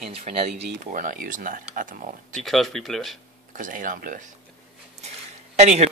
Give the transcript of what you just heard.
Pins for an LED, but we're not using that at the moment. Because we blew it. Because Aodán blew it. Anywho.